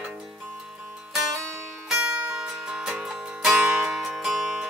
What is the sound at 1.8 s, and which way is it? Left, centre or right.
Music, centre.